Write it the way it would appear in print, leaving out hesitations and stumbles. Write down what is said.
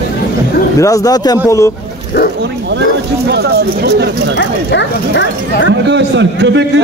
Biraz daha tempolu. Arkadaşlar köpekleri.